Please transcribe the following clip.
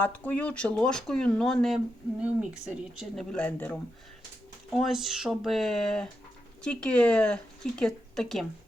Чи ложкою, но не в міксері чи не блендером. Ось, щоб тільки таким.